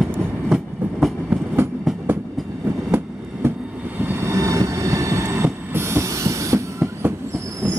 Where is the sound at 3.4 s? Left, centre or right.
Right.